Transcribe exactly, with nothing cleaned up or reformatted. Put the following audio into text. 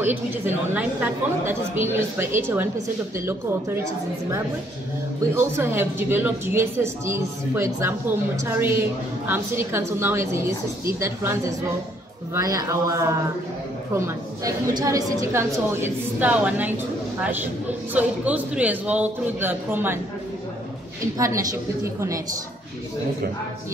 It, which is an online platform that is being used by eighty-one percent of the local authorities in Zimbabwe. We also have developed U S S Ds. For example, Mutare um, City Council now has a U S S D that runs as well via our Proman. Like Mutare City Council, it's star one nine two hash. So it goes through as well through the Proman in partnership with Econet. Okay.